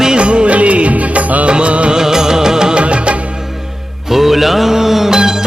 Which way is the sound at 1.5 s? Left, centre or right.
Right.